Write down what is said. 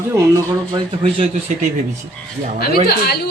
অন্য কারোর বাড়িতে হয়েছে হয়তো, সেটাই ভেবেছি যে আমাদের বাড়িতে। আমি তো আলু।